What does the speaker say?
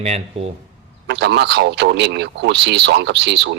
แม่นปู มันก็มาเข้าตัวเน้นคู่ 42 กับ 40